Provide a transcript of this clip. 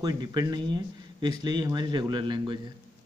कोई डिपेंड नहीं है, इसलिए ये हमारी रेगुलर लैंग्वेज है।